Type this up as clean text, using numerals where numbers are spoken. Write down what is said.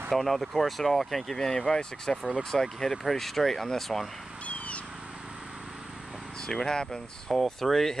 Don't know the course at all, can't give you any advice except for it looks like you hit it pretty straight on this one. Let's see what happens. Hole 3,